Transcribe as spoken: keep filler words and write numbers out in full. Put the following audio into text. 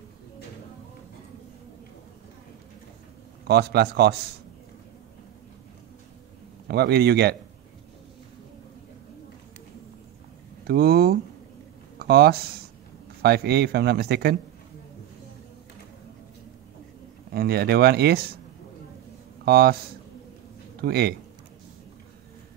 Cos plus cos. And what will you get? two cos five A, if I'm not mistaken. And the other one is cos two A.